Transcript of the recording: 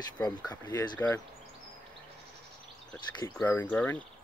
From a couple of years ago. That just keep growing and growing.